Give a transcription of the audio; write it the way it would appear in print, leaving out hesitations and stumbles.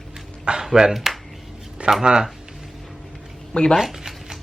อ่ะ van 35 เมื่อกี่ใบ